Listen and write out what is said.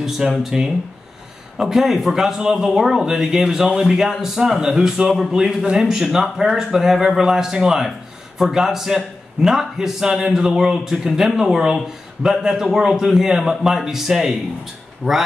2:17. Okay, for God so loved the world that he gave his only begotten Son, that whosoever believeth in him should not perish but have everlasting life. For God sent not his Son into the world to condemn the world, but that the world through him might be saved. Right.